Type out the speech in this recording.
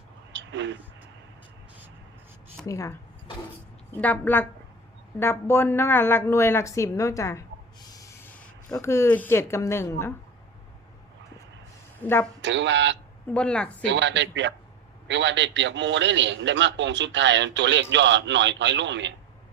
อืม นี่ค่ะ ดับหลัก ดับบนเนาะค่ะหลักหน่วยหลักสิบเนาะจ้ะก็คือ7กับ1เนาะดับ ถือว่า บนหลักสิบ ถือว่าได้เปรียบ ถือว่าได้เปรียบหมู่ได้นี่ ได้มาโค้งสุดท้ายตัวเลขย่อหน่อยถอยลงเนี่ย